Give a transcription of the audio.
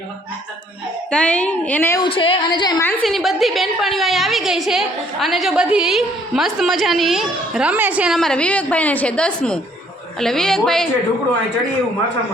તઈ એને એવું છે. અને જો એ માનસીની બધી બેનપણીઓ અહીં આવી ગઈ છે અને જો બધી મસ્ત મજાની રમે છે. અને અમારા વિવેકભાઈને છે 10મું, એટલે વિવેકભાઈ છે ઢુકડું અહીં ચડી એવું માથામાં.